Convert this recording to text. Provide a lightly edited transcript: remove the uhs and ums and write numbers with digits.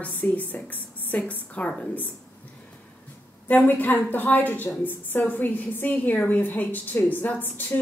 C6, 6 carbons. Then we count the hydrogens. So if we see here we have H2, so that's 2